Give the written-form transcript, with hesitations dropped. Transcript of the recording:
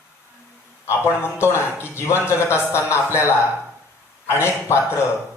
आपण म्हणतो ना की जीवन जगत असताना आपल्याला अनेक पात्र.